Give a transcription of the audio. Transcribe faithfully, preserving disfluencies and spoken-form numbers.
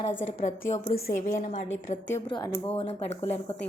ರಾಜರು ಪ್ರತಿಯೊಬ್ಬರು ಸೇವೆಯನ್ನು ಮಾಡಲಿ, ಪ್ರತಿಯೊಬ್ಬರು ಅನುಭವವನ್ನು ಪಡ್ಕೊಳ್ಳಿ ಅನ್ಕೋತ.